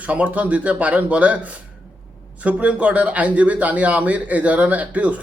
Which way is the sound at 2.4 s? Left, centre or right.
Right.